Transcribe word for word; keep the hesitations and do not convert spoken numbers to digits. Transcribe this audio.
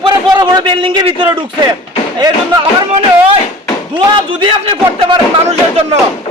পরে বড় বড় বিল্ডিং এর ভিতরে ঢুকছে। এর জন্য আমার মনে হয় দোয়া যদি আপনি করতে পারেন মানুষের জন্য।